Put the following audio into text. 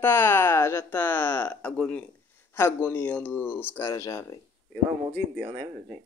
Tá agoniando os caras já, velho. Pelo amor de Deus, né, gente?